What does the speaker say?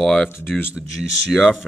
All I have to do is the GCF.